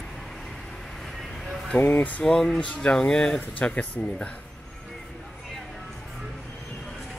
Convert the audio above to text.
동수원 시장에 도착했습니다.